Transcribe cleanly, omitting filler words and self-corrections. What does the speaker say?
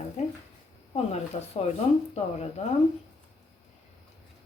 Onları da soydum, doğradım.